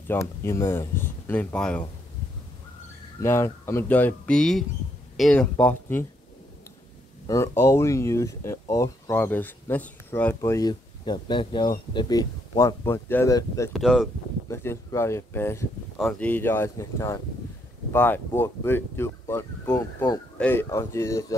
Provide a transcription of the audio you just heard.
Jump humans link bio. Now I'm going to be in a boxing and only use and all subscribers. Message subscribe for you. The best now to be 1.7. Let's go. Message subscribe your best. I'll see you guys next time. 5, 4, 3, 2, 1, boom, boom. Hey, I'll see you.